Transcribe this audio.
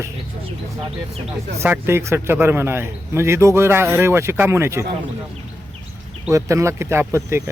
60 ते 61च्या दरम्यान आहे. म्हणजे हे दोघं रहिवासी कामोण्याचे व त्यांना किती अपत्य काय?